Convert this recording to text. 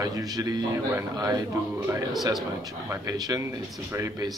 Usually when I assess my patient, it's a very basic.